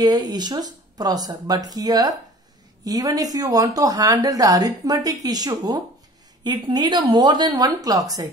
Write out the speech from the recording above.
Issues processor. But here, even if you want to handle the arithmetic issue, it need a more than one clock cycle.